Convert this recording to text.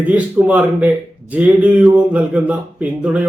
നിതീഷ് കുമാറിന്റെ JDUവും നൽകുന്ന പിന്തുണയോടെ.